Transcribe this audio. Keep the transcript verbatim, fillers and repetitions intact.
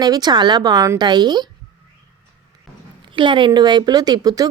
అనేవి చాలా బాగుంటాయి. ఇలా రెండు వైపులు తిప్పుతూ.